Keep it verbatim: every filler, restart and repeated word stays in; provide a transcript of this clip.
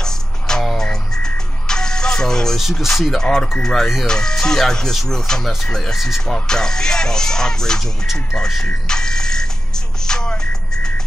Um, so as you can see the article right here, T I gets real from Escalade as he sparked out, sparks outrage over Tupac shooting.